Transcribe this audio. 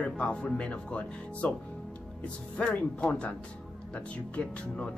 Powerful man of God. So it's very important that you get to know.